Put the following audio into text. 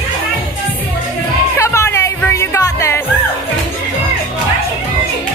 Come on, Avery, you got this.